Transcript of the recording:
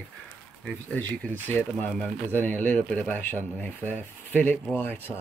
As you can see at the moment, there's only a little bit of ash underneath there. Fill it right up.